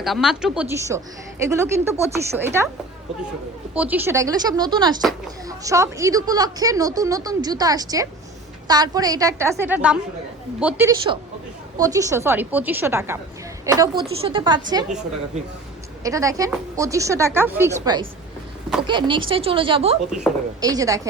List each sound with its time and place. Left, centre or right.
0.0 s a woman's voice: centre
3.8 s a woman's voice: centre
16.0 s a woman's voice: centre
20.1 s a woman's voice: centre
20.6 s a woman's voice: centre